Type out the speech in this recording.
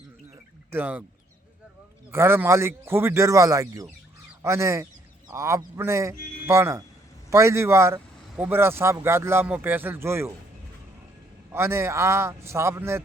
ઘર માલિક ખૂબ ડરવા લાગ્યો અને આપણે પણ પહેલી વાર કોબરા સાપ ગાદલામાં પેસેલ જોયો અને આ સાપને.